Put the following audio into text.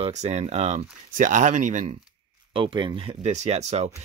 And see, I haven't even opened this yet, so.